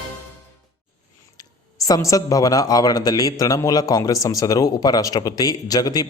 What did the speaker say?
ಸಂಸತ್ ಭವನ ಆವರಣದಲ್ಲಿ ತೃಣಮೂಲ ಕಾಂಗ್ರೆಸ್ ಸಂಸದರು ಉಪರಾಷ್ಟ್ರಪತಿ ಜಗದೀಪ್.